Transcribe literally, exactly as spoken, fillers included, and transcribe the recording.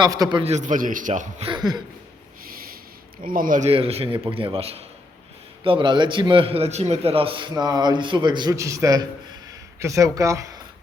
To pewnie z dwadzieścia. Mam nadzieję, że się nie pogniewasz. Dobra, lecimy, lecimy teraz na Lisówek zrzucić te krzesełka.